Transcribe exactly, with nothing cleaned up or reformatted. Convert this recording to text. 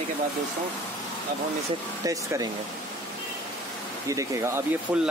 के बाद दोस्तों अब हम इसे टेस्ट करेंगे। ये देखिएगा अब ये फुल।